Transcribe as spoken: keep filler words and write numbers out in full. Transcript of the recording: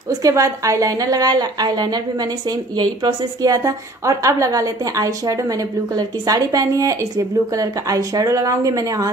उसके बाद आईलाइनर लगाया, आईलाइनर भी मैंने सेम यही प्रोसेस किया था। और अब लगा लेते हैं आई शेडो। मैंने ब्लू कलर की साड़ी पहनी है इसलिए ब्लू कलर का आई शेडो लगाऊंगी। मैंने।